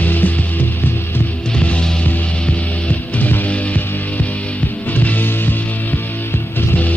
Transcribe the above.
(no speech)